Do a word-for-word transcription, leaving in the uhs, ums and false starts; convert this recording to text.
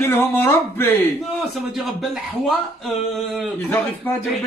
لهم ربي. Non, ça veut dire بالحوا. Euh, Ils n'arrivent pas à dire.